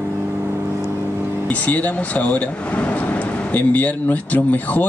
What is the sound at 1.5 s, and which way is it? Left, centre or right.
Speech, left.